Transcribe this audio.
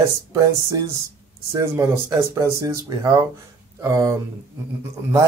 Expenses, sales minus expenses, we have